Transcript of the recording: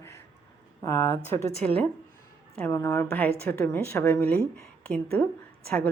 ছোট ছেলে এবং আমার ভাইয়ের ছোট মেয়ে সবাই মিলেই কিন্তু ছাগল।